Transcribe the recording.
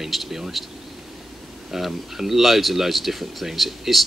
to be honest. And loads and loads of different things. It's